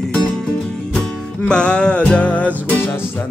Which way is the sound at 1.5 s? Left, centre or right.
Centre.